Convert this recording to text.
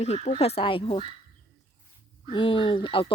วิธีปลูกผักไซโห เอา